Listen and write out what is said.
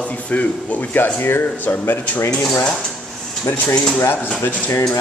Healthy food. What we've got here is our Mediterranean wrap. Mediterranean wrap is a vegetarian wrap.